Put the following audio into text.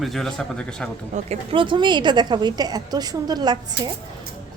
Jewellers আপনাদেরকে স্বাগত। ওকে, প্রথমে এটা দেখাবো, এটা এত সুন্দর লাগছে।